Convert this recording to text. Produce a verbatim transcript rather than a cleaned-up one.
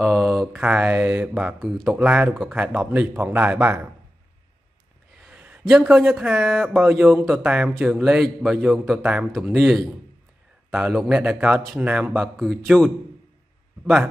ខែបាទគឺតុលាឬក៏ខែដប់នេះផងដែរ។ បាទ យើងឃើញថាបើយោងទៅតាមជើងលេខ បើយោងទៅតាមទំនាយ តើលោកអ្នកដែលកើតឆ្នាំបាទគឺជូតបាទ។